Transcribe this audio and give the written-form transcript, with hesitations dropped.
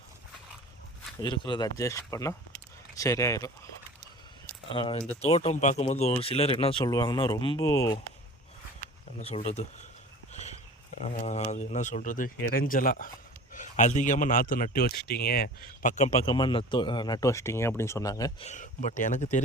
இருக்கிறத அட்ஜஸ்ட் பண்ணால் சரியாயிடும். இந்த தோட்டம் பார்க்கும்போது ஒரு சிலர் என்ன சொல்லுவாங்கன்னா, ரொம்ப என்ன சொல்கிறது, அது என்ன சொல்கிறது, இடைஞ்சலாக அதிகமாக நாற்று நட்டு வச்சிட்டிங்க, பக்கம் பக்கமாக நட்டு வச்சிட்டிங்க அப்படின்னு சொன்னாங்க. பட் எனக்கு தெரிஞ்ச.